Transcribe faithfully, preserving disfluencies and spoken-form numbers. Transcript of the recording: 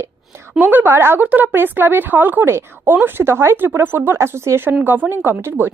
মঙ্গলবার আগরতলা প্রেস ক্লাবের হল ঘরে অনুষ্ঠিত হয় ত্রিপুরা ফুটবল অ্যাসোসিয়েশনের গভর্নিং কমিটির বৈঠক।